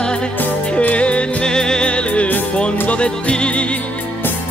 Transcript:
En el fondo de ti.